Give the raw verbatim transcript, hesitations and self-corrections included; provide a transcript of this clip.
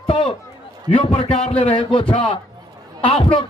यो प्रकारले रहेको छ। आफ्नो।